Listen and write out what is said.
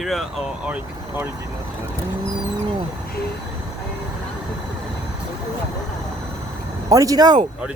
Original. Original.